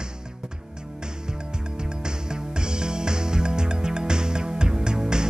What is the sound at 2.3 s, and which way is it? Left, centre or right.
Music, right.